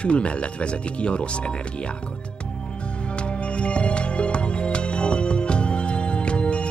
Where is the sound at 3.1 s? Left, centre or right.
Left.